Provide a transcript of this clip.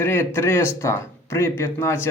3300 при 15.